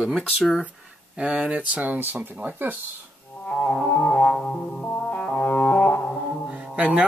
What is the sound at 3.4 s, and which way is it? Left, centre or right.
Music, left.